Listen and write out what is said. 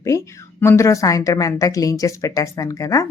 ముందు రోజు సాయంత్రం అంతా క్లీన్ చేసి పెట్టేస్తాను కదా.